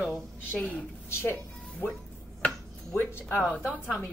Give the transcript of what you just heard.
Shave, chip, wood, oh, don't tell me.